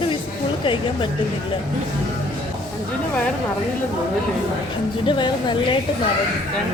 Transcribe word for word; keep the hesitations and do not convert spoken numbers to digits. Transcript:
Piece full കഴിക്കാൻ പറ്റുന്നില്ല. അഞ്ജുവിന്റെ വയറ് നിറഞ്ഞില്ലെന്ന് തോന്നുന്നില്ലേ? അഞ്ജുവിന്റെ വയറ് നല്ലതായിട്ട് നിറഞ്ഞു.